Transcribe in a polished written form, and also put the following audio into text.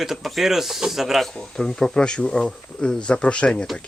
To papieros zabrakło. To bym poprosił o zaproszenie takie.